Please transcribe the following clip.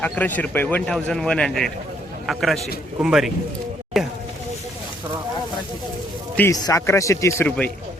1100 रुपये, 1100, 1100. कुंभारी 30, 1130 रुपये.